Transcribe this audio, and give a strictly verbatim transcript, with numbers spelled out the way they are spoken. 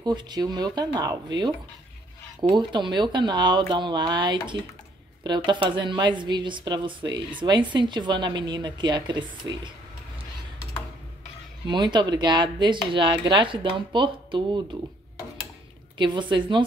Curtir o meu canal, viu? Curtam o meu canal, dá um like para eu estar fazendo mais vídeos para vocês. Vai incentivando a menina aqui a crescer. Muito obrigada, desde já, gratidão por tudo. Porque vocês não